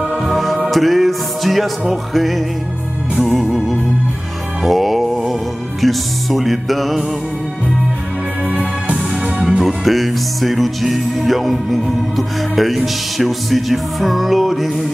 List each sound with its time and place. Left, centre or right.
0.0 s music: centre
8.5 s music: right
9.4 s music: centre